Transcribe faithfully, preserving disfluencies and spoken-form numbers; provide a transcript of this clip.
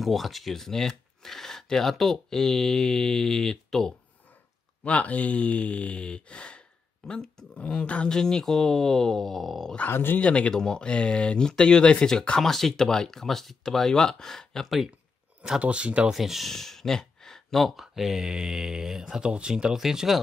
ごはちきゅうですね。で、あと、えーっと、まあ、えー、まあ、単純にこう、単純にじゃないけども、えー、新田祐大選手がかましていった場合、かましていった場合は、やっぱり、佐藤慎太郎選手、ね、の、えー、佐藤慎太郎選手が